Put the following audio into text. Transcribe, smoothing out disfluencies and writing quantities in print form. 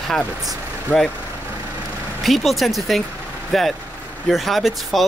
Habits, right? People tend to think that your habits follow.